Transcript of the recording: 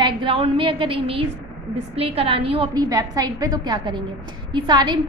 Background में अगर image display करानी हो अपनी वेबसाइट पे तो क्या करेंगे। ये सारे।